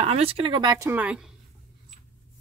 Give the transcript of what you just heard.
I'm just going to go back to my